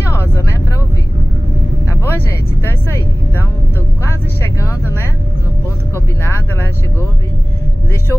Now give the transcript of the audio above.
Ansiosa, né, pra ouvir. Tá bom, gente? Então é isso aí. Então, tô quase chegando, né, no ponto combinado. Ela já chegou, deixou.